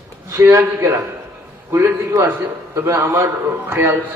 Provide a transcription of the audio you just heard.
সিনার দিকে রাখবে, কুলের দিকেও আছে, তবে আমার খেয়াল।